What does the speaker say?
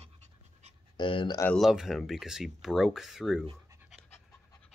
And I love him because he broke through.